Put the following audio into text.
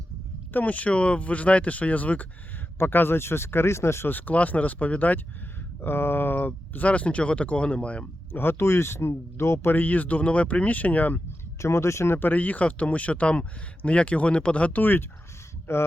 Тому що ви ж знаєте, що я звик показувати щось корисне, щось класне розповідати. Зараз нічого такого немає. Готуюсь до переїзду в нове приміщення. Чому досі не переїхав? Тому що там ніяк його не підготують.